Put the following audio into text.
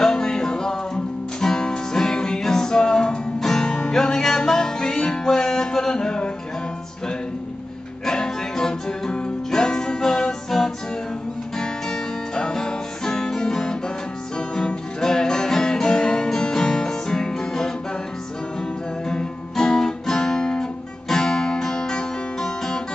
Help me along, sing me a song. I'm gonna get my feet wet, but I know I can't stay. Anything will do, just a verse or two, and I'll sing you one back someday. I'll sing you one back someday.